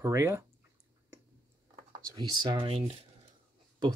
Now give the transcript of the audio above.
Perea. So he signed both.